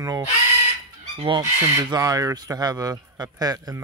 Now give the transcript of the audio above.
Wants and desires to have a pet in